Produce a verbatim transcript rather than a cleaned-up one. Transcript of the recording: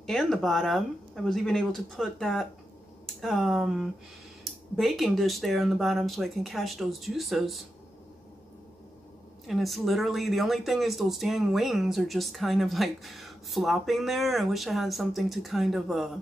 and the bottom. I was even able to put that um, baking dish there on the bottom so I can catch those juices. And it's literally, the only thing is those dang wings are just kind of like flopping there. I wish I had something to kind of uh,